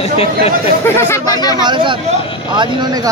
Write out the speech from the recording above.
फैसल भाई हमारे साथ आज इन्होंने।